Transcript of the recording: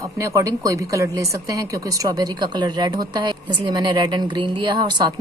अपने अकॉर्डिंग कोई भी कलर ले सकते हैं, क्योंकि स्ट्रॉबेरी का कलर रेड होता है, इसलिए मैंने red and green लिया है। और साथ